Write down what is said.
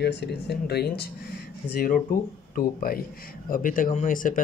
Series in range 0 to 2 pi। अभी तक हमने इससे पहले।